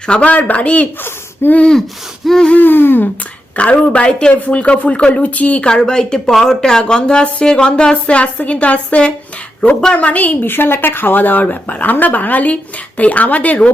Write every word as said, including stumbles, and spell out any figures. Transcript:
সবার বাড়ি হুম হুম হুম কারুর বাড়িতে ফুলকো ফুলকো লুচি, কারুর বাড়িতে পরোটা, গন্ধ আসছে, গন্ধ আসছে, আসছে কিন্তু আসছে। রোববার মানেই বিশাল একটা খাওয়া দাওয়ার ব্যাপার। আমরা বাঙালি, তাই আমাদের।